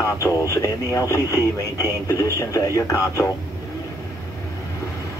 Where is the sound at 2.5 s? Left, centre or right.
Left.